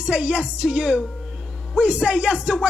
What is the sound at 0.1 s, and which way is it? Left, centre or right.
Speech, right.